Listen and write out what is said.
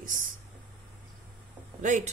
Right?